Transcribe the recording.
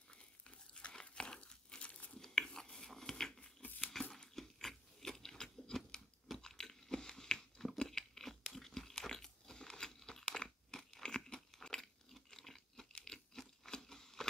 (no speech)